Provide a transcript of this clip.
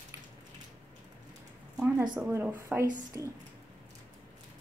Lana's a little feisty.